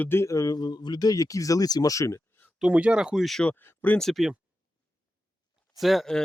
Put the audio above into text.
В людей, які взяли ці машини. Тому я рахую, що в принципі це.